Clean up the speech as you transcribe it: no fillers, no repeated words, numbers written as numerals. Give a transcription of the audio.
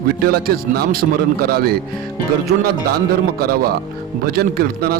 विठ्ठलाचेच नामस्मरण करावे, गरजूंना दानधर्म करावा, भजन कीर्तना.